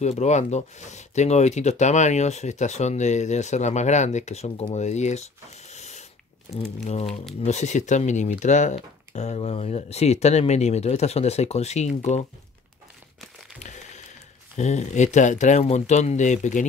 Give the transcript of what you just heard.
Estuve probando. Tengo distintos tamaños. Estas son deben ser las más grandes, que son como de 10. No sé si están milimetradas. Sí, están en milímetros. Estas son de 6,5. Esta trae un montón de pequeñitas.